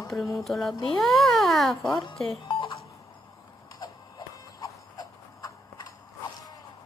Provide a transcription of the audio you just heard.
Premuto la B. Ah, forte.